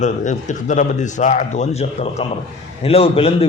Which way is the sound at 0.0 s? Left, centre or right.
Left.